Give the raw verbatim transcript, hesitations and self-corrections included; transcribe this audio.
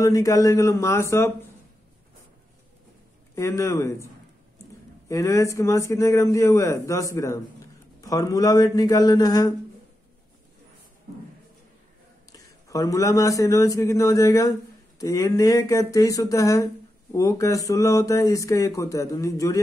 निकाल लेंगे mass of N A O H. N A O H के मास कितने ग्राम दिया हुआ है, दस ग्राम। फार्मूला वेट निकाल लेना है। Formula mass N A O H का कितना हो जाएगा, तो एन ए का तेईस होता है, ओ का सोलह होता है, इसका एक होता है, तो जोड़िए।